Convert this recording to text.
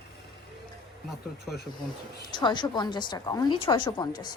মাত্র 650। 650 টাকা, অনলি 650।